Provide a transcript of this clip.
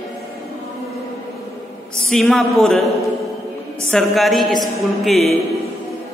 सीमापुर सरकारी स्कूल के।